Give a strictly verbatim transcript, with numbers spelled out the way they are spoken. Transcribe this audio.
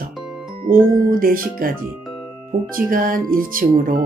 오후 네 시까지 복지관 일 층으로.